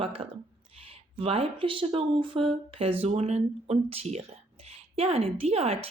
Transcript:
Bakalım. Weibliche Berufe, Personen und Tiere. Yani die.